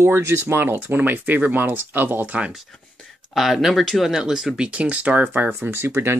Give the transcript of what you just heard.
Gorgeous model. It's one of my favorite models of all times. Number 2 on that list would be King Starfire from Super Dungeon.